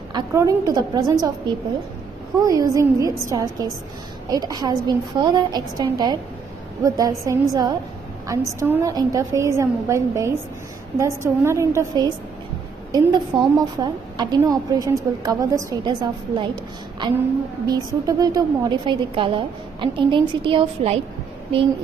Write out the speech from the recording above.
According to the presence of people who are using the staircase. It has been further extended with a sensor and stoner interface and mobile base. The stoner interface in the form of a Arduino operations will cover the status of light and be suitable to modify the color and intensity of light being.